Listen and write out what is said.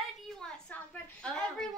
You want soft bread. Oh. Everyone.